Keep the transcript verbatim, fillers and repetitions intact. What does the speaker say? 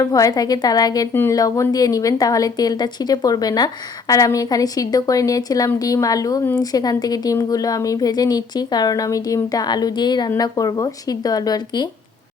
ভয় থাকে তার আগে লবণ দিয়ে নেবেন, তাহলে তেলটা ছিটে পড়বে না। আর আমি এখানে সিদ্ধ করে নিয়েছিলাম ডিম আলু, সেখান থেকে ডিমগুলো আমি ভেজে নিচ্ছি, কারণ আমি ডিমটা আলু দিয়েই রান্না করব, সিদ্ধ আলু আর কি।